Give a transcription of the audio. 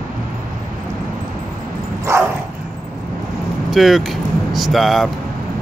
Duke, stop.